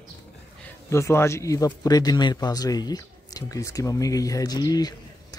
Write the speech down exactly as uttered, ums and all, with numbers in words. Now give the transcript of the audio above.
दोस्तों आज ईवा पूरे दिन मेरे पास रहेगी क्योंकि इसकी मम्मी गई है जी।